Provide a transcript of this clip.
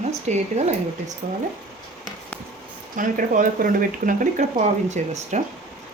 స్ట్రేట్గా లైన్ కొట్టేసుకోవాలి. మనం ఇక్కడ పావు 2 పెట్టుకున్నాం కానీ ఇక్కడ పావు ఇంచ్ ఎక్స్ట్రా.